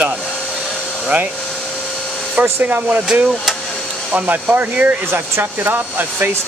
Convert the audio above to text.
Done. All right. First thing I'm going to do on my part here is I've chucked it up, I've faced